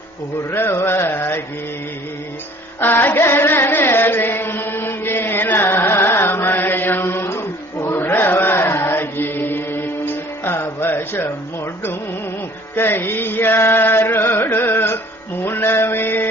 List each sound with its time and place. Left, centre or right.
0.5 s carnatic music: left
2.8 s carnatic music: left
3.8 s chant: left
12.7 s music: left
15.4 s mantra: left